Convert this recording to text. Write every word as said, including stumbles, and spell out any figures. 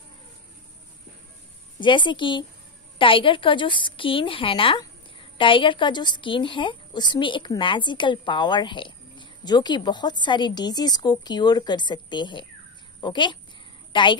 जैसे कि टाइगर का जो स्किन है ना, टाइगर का जो स्किन है उसमें एक मैजिकल पावर है जो कि बहुत सारी डिजीज को क्योर कर सकते हैं। Okay, tiger.